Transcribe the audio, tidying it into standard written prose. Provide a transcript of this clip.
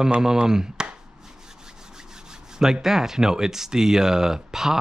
Like that. No, it's the